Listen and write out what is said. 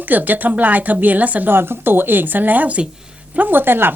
เกือบจะทำลายทะเบียนราษฎรของตัวเองซะแล้วสิ เพราะมัวแต่หลับ